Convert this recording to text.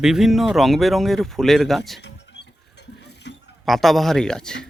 বিভিন্ন রং বেরঙের ফুলের গাছ, পাতাবাহারি গাছ।